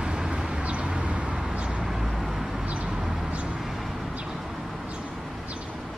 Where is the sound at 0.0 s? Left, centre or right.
Right.